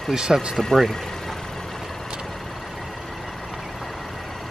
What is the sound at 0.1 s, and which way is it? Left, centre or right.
Speech, right.